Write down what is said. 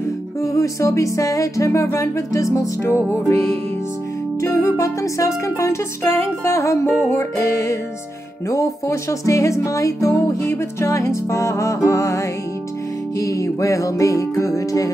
Whoso beset him around with dismal stories, do but themselves confound his strength the more is. No force shall stay his might, though he with giants fight. He will make good his